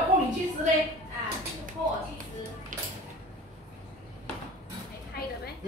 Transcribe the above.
够你去吃嘞。啊，够我去吃。还拍的咩？